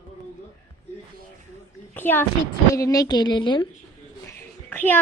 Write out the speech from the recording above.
Kıyafet yerine gelelim.